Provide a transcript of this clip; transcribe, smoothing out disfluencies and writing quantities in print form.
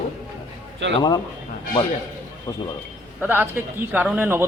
নাম বল, প্রশ্ন করো। দাদা, আজকে কি কারণে নব